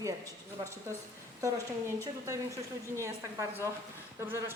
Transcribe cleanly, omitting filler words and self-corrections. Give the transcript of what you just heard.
Wiercić. Zobaczcie, to jest to rozciągnięcie. Tutaj większość ludzi nie jest tak bardzo dobrze rozciągnięta.